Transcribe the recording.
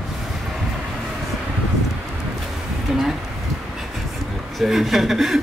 いけない？めっちゃいい。